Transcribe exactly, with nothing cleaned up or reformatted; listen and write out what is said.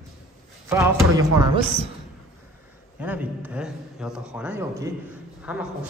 Va oxirgi xonamiz yana bitta yotoqxona yoki hamma.